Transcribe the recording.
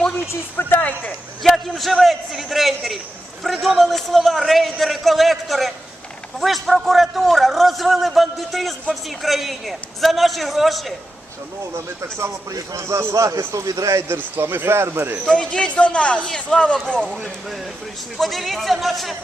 У вічі й спитайте, як їм живеться від рейдерів. Придумали слова рейдери, колектори. Ви ж прокуратура, розвели бандитизм по всій країні за наші гроші. Шановна, ми так само приїхали за захистом від рейдерства, ми фермери. То йдіть до нас, слава Богу. Подивіться на це.